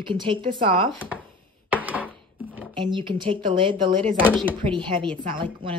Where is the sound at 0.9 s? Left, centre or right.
Centre.